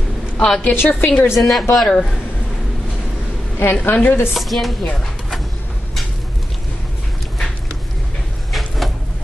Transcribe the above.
Get your fingers in that butter and under the skin here.